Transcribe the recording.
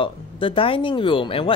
The dining room and what